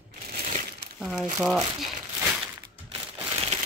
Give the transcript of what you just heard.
I got.